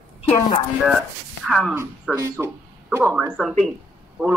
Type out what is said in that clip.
天然的抗生素。如果我们生病，喉咙。